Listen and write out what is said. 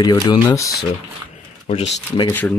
Video doing this, so we're just making sure.